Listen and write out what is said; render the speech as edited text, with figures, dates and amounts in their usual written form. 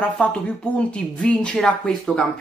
Avrà fatto più punti vincerà questo campionato.